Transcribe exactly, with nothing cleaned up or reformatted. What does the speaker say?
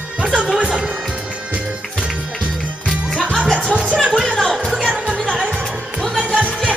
박수 한번 더. 자, 앞에 청춘을 돌려나오 크게 하는 겁니다. 뭔 말인지 아시지?